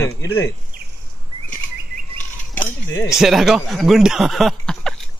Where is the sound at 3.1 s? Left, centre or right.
Centre.